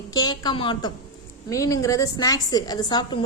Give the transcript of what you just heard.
கேட்க மாட்டோம். மீனுங்கிறது ஸ்நாக்ஸு, அது சாப்பிட்டு.